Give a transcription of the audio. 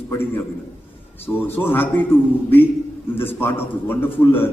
படிங்க அப்படின்னு. So happy to be in this part of this wonderful.